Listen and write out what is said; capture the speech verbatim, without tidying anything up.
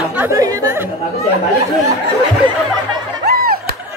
Aduh, gitu. Bagus ya balik nih.